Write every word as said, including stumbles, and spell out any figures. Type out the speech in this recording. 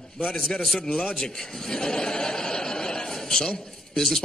But it's got a certain logic. So, business.